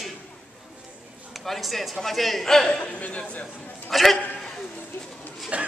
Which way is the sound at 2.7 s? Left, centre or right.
Left.